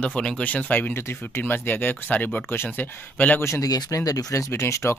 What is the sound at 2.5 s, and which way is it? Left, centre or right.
Speech, left.